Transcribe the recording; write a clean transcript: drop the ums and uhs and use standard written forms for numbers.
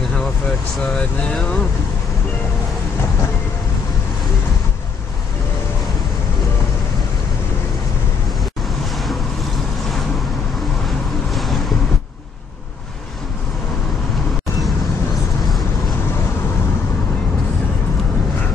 The Halifax side now.